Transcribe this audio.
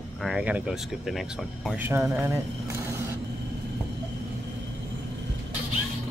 All right, I gotta go scoop the next one. More shot at it.